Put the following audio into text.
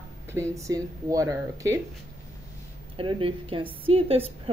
Cleansing Water. Okay, I don't know if you can see this.